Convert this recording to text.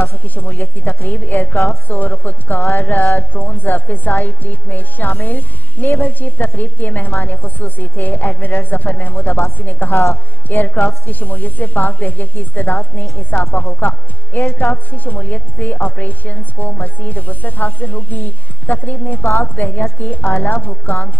की शमूलियत की तकरीब, एयरक्राफ्ट और खुदकार ड्रोन्स फिजाई फ्लीट में शामिल। नेवल चीफ तकरीब के मेहमान खुसूसी थे। एडमिरल जफर महमूद अब्बासी ने कहा, एयरक्राफ्ट की शमूलियत से पाक बहरिया की इस्तेदाद में इजाफा होगा। एयरक्राफ्ट की शमूलियत से ऑपरेशंस को मजीद वसअत हासिल होगी। तकरीब में पाक बहरिया के आला हुक्काम।